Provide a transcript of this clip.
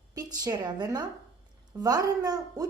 Підчеревина варена у